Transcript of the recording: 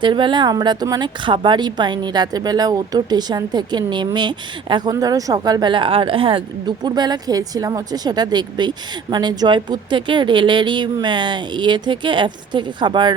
রাতের বেলা আমরা তো মানে খাবারই পাইনি। রাতের বেলা ও তো স্টেশন থেকে নেমে, এখন ধরো সকালবেলা, আর হ্যাঁ দুপুরবেলা খেয়েছিলাম হচ্ছে, সেটা দেখবেই, মানে জয়পুর থেকে রেলেরই ইয়ে থেকে অ্যাপস থেকে খাবার।